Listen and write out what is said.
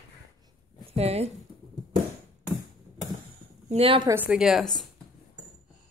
Okay. Now press the gas.